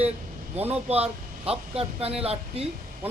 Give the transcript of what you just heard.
Mono PERC half কাট panel 8টি।